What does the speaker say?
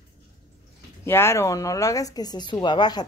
Y Aaron, no lo hagas que se suba, bájate.